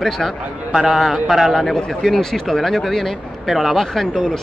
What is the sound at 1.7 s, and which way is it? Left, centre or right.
Speech, centre.